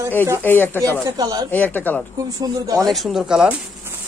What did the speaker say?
এই যে এই একটা কালার, এই একটা কালার খুব সুন্দর, অনেক সুন্দর কালার।